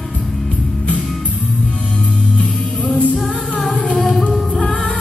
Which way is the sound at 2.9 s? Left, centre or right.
Left.